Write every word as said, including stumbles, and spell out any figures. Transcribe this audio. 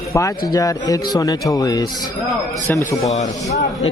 પાંચ હજાર એકસો ને છવ્વીસ, સેમી સુપર.